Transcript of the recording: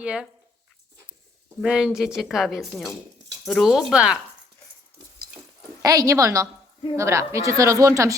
Będzie ciekawie z nią. Ruba! Ej, nie wolno. Dobra, wiecie co, rozłączam się.